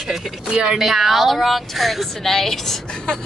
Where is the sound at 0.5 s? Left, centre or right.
Centre.